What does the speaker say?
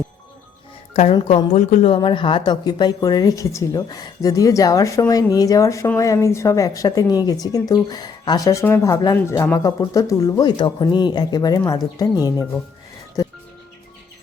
কারণ কম্বলগুলো আমার হাত অকিউপাই করে রেখেছিল। যদিও যাওয়ার সময়, নিয়ে যাওয়ার সময় আমি সব একসাথে নিয়ে গেছি, কিন্তু আসার সময় ভাবলাম জামা কাপড় তো তুলবই, তখনই একেবারে মাদুরটা নিয়ে নেব। তো।